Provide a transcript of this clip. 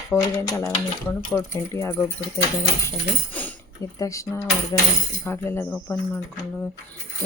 4ಗೆ ಅಂತ ಅಲಾರಾಮ್ ಇಟ್ಕೊಂಡು 4:20 ಆಗೋಗ್ಬಿಡ್ತಾ ಇದ್ದಾಳೆ ಅಷ್ಟರಲ್ಲಿ. ಎದ್ದ ತಕ್ಷಣ ಹೊರ್ಗಡೆ ಬಾಗಿಲೆಲ್ಲ ಓಪನ್ ಮಾಡಿಕೊಂಡು.